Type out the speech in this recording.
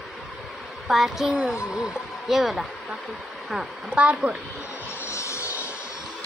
Parking ये वाला, हाँ पार्कोर।